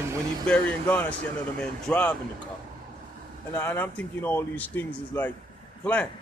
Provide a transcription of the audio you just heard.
When he buried and gone, I see another man driving the car. And I'm thinking all these things is like planned.